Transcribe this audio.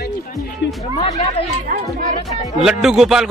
Laddu Gopal.